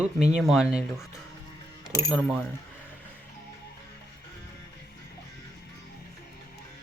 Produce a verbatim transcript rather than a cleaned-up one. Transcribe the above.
Тут мінімальний люфт. Тут нормально.